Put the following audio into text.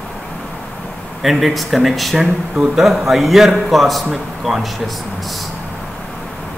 and its connection to the higher cosmic consciousness.